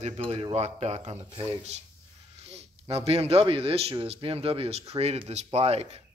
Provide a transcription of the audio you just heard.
The ability to rock back on the pegs. Now BMW, the issue is BMW has created this bike.